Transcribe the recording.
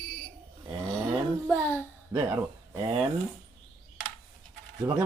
N. De, aro N. Jubake.